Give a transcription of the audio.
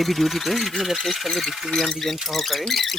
এই ভিডিওটিতে 2023 সালের ভিক্টোরিয়ান ডিজাইন সহকারে।